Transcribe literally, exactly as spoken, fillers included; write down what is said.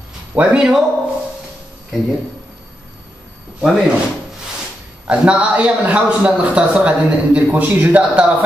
ومنه كندير ومنه عندنا A I، ما نحاولش نختصر، غادي ندير كلشي جداء الطرفين.